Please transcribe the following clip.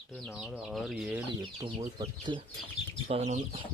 4 6 7 8 9 10 11.